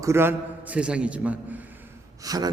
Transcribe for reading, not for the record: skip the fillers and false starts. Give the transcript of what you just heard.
그러한 세상이지만 하나님.